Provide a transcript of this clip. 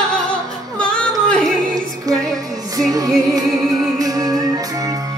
Mama, he's crazy.